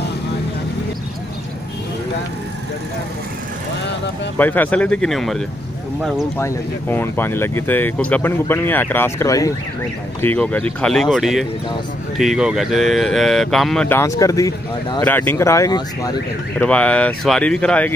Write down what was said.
भाई फैसल, ਇਹਦੀ कितनी उम्र जे? उम्र हूँ 5 लगी। ਹੁਣ 5 ਲੱਗੀ। ਤੇ ਕੋਈ ਗੱਬਣ ਗੁੱਬਣ ਵੀ ਹੈ, ਕ੍ਰਾਸ ਕਰਵਾਈ? नहीं भाई। ठीक हो गया जी, खाली घोड़ी है। ठीक हो गया जी। काम डांस कर दी? हाँ, डांस। राइडिंग कराएगी? हाँ, सवारी करती। सवारी भी कराएगी।